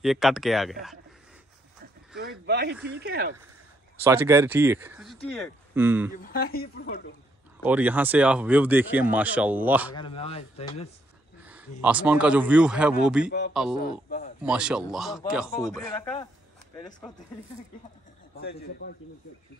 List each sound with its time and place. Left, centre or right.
0.0 s speech: centre
2.1 s speech: right
3.9 s speech: centre
6.2 s speech: left
7.6 s speech: centre
9.9 s speech: centre
11.4 s speech: centre
18.4 s speech: left